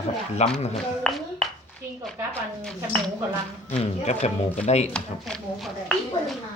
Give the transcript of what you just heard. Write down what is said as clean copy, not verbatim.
ครับ ลำนะครับ กินกับอันแคบหมูก็ลำ กับแคบหมูก็ได้นะครับ แคบหมูก็ได้